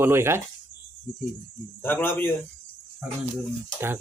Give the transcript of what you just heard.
હોય કા? ઢાંકણું આપી દો. ઢાંકણું.